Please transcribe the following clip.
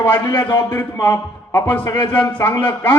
वाढलेल्या जबाबदारीत आपण सगळेजण चांगलं काम.